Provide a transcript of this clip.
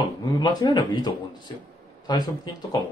間違いなくいいと思うんですよ。退職金とかも。